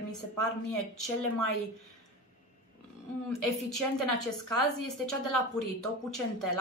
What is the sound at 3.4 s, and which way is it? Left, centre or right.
Speech, left.